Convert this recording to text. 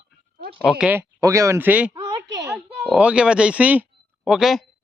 Okay, okay Vanshi, ஓகேவா Jaish? Okay.